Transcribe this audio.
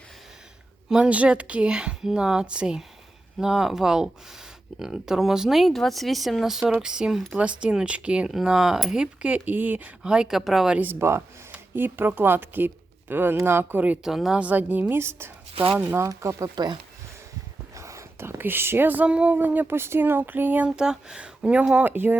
Манжетки на вал тормозний 28 на 47, пластиночки на гибки і гайка права різьба. І прокладки на корито на задній міст та на КПП. Так, і ще замовлення постійного клієнта. У нього.